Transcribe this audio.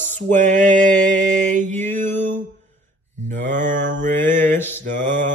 Sway you nourish the.